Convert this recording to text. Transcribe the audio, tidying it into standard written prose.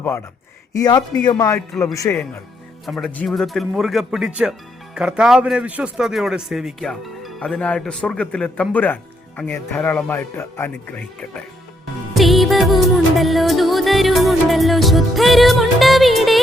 പാഠം. ഈ ആത്മീയമായിട്ടുള്ള വിഷയങ്ങൾ നമ്മുടെ ജീവിതത്തിൽ മുറുകെ പിടിച്ച് കർത്താവിനെ വിശ്വസ്തയോടെ സേവിക്കാം. അതിനായിട്ട് സ്വർഗത്തിലെ തമ്പുരാൻ അങ്ങേ ധാരാളമായിട്ട് അനുഗ്രഹിക്കട്ടെ. ദൈവവുമുണ്ടല്ലോ, ദൂതരുമുണ്ടല്ലോ, ശുദ്ധരുമുണ്ടവിടെ.